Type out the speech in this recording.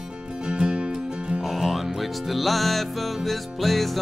On which the life of this place.